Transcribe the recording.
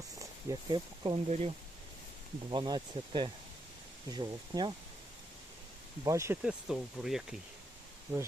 Яке по календарю? 12 жовтня. Бачите стовбур який?